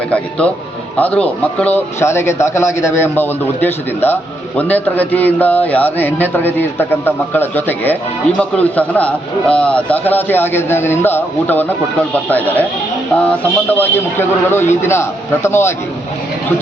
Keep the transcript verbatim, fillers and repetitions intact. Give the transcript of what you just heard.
ಬೇಕಾಗಿತ್ತು. ಆದರೂ ಮಕ್ಕಳು ಶಾಲೆಗೆ ದಾಖಲಾಗಿದ್ದಾವೆ ಎಂಬ ಒಂದು ಉದ್ದೇಶದಿಂದ ಒಂದನೇ ತರಗತಿಯಿಂದ ಆರನೇ ಎಂಟನೇ ತರಗತಿ ಇರ್ತಕ್ಕಂಥ ಮಕ್ಕಳ ಜೊತೆಗೆ ಈ ಮಕ್ಕಳು ಸಹ ಆ, ದಾಖಲಾತಿ ಆಗಿದ್ದರಿಂದ ಊಟವನ್ನು ಕೊಟ್ಕೊಂಡು ಬರ್ತಾ ಇದ್ದಾರೆ. ಆ, ಸಂಬಂಧವಾಗಿ ಮುಖ್ಯ ಗುರುಗಳು ಈ ದಿನ ಪ್ರಥಮವಾಗಿ.